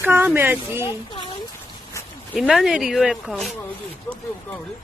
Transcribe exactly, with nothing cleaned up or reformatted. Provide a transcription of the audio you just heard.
Welcome 해야지. 임마누엘이 you welcome. 여기 점프해볼까, 우리?